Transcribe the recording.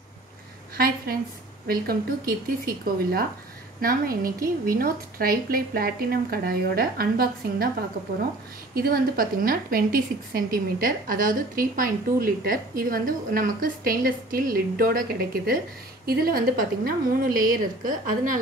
Hi friends, welcome to Keerthi's Ecovilla. நாம் இன்றைக்கி Vinod tri-ply platinum கடாயோட unboxing தான் பார்க்க போகிறோம். இது வந்து பார்த்திங்கன்னா 26 சென்டிமீட்டர், அதாவது 3.2 லிட்டர். இது வந்து நமக்கு ஸ்டெயின்லெஸ் ஸ்டீல் லிட்டோட கிடைக்கிது. இதில் வந்து பார்த்திங்கன்னா 3 லேயர் இருக்குது. அதனால